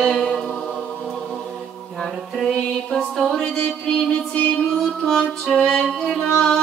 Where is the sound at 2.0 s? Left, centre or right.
Centre.